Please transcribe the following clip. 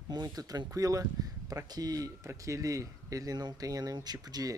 muito tranquila, para que ele não tenha nenhum tipo de